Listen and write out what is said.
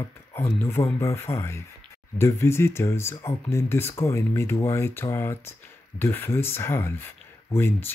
On November 5. The visitors opened the scoring midway throughout the first half when